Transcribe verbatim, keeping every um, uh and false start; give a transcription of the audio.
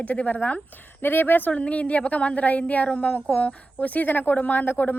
வச்சது இவர் தான். நிறைய பேர் சொல்லியிருந்தீங்க, இந்தியா பக்கம் வந்துடா, இந்தியா ரொம்ப கோ- ஒரு சீசனை கொடுமா, அந்த கொடுமை.